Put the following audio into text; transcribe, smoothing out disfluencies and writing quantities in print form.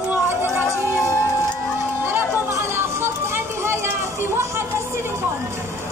الدراجين، نراكم على خط النهاية في واحة السيليكون.